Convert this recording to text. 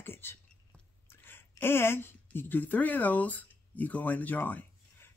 And you do 3 of those, you go in the drawing.